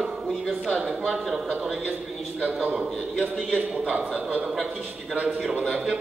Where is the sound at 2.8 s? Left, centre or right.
Right.